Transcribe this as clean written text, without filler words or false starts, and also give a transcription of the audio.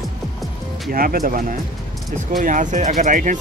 यहाँ पे दबाना है इसको। यहाँ से अगर राइट हैंड।